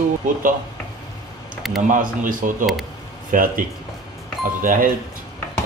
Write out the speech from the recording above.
Butter und dann machen Sie ein Risotto. Fertig. Also der hält.